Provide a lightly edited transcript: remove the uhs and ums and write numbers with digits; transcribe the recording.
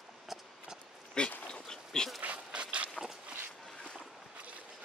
Bij, dobra, bij.